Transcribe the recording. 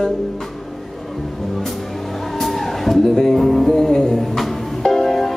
Living there.